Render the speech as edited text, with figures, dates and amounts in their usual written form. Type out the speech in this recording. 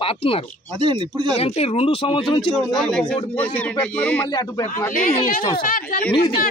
పాతున్నారు. అదే అండి, ఇప్పుడు కాదు. అంటే 2 సంవత్సరం నుంచి ఒకటి పోల్ ఇటు పెడుతున్నారు, మళ్ళీ అటు పెడుతున్నారు. అది మీ ఇష్టం సార్, మీది.